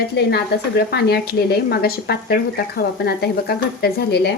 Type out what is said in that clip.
त्यातलं ना आता सगळं पाणी आटलेलं आहे. मगाशी पातळ होता खवा, पण आता हे बघा घट्ट झालेलं आहे.